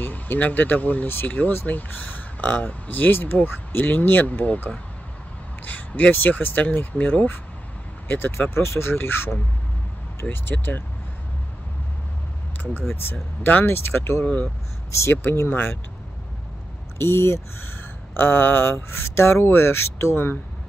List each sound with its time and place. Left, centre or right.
0.0 s speech: left
5.6 s speech: left
8.1 s speech: left
10.3 s speech: left
12.9 s speech: left
14.2 s speech: left
14.9 s speech: left
17.0 s speech: left